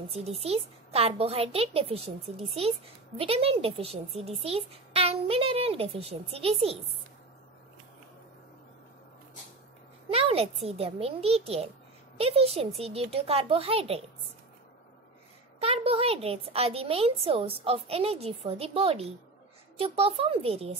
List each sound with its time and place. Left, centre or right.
0.1 s speech: right
10.1 s speech: right
15.6 s speech: right